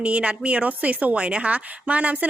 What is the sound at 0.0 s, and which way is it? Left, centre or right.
A woman's voice, right.